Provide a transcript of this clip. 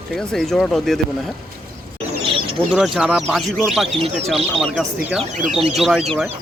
ঠিক আছে, এই জোড়াটাও দিয়ে দেবো না। হ্যাঁ বন্ধুরা, যারা বাজিগর পাখি নিতে চান আমার কাছ থেকে এরকম জোড়ায় জোড়ায়।